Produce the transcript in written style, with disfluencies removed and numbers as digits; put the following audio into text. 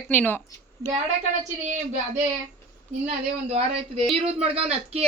ನೀನು. ಬೇಡ ಕಣಚಿನಿ, ಅದೇ ಇನ್ನ ಅದೇ ಒಂದು ವಾರ ಆಯ್ತದೆ. ನೀರುದ್ ಮಾಡ್ಕೊಂಡ್ ಅದಕ್ಕೆ.